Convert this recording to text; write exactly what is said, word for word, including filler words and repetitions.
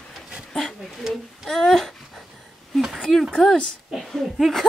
Uh, you're close. You're close.